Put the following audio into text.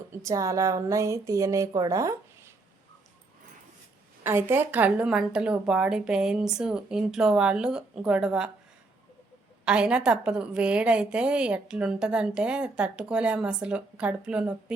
చాలా ఉన్నాయి తీయనివి కూడా. అయితే కళ్ళు మంటలు, బాడీ పెయిన్స్, ఇంట్లో వాళ్ళు గొడవ, అయినా తప్పదు. వేడైతే ఎట్లుంటుందంటే తట్టుకోలేము అసలు. కడుపులో నొప్పి.